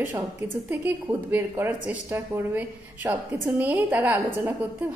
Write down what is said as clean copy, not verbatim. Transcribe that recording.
সব কিছু থেকে খুঁত বের করার চেষ্টা করবে, সব কিছু নিয়েই তারা আলোচনা করতে।